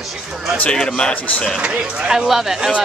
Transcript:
And so you get a matching set. I love it. I love